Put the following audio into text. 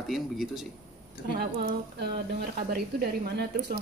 Begitu sih. Kang awal dengar kabar itu dari mana? Terus.